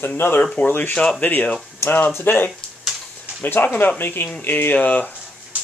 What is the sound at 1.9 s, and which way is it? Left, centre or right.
Speech, left.